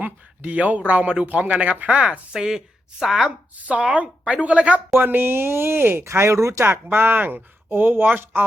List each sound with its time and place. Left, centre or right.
0.0 s speech: right
2.3 s a woman's voice: centre
3.7 s speech: right
4.9 s speech: right
6.8 s speech: right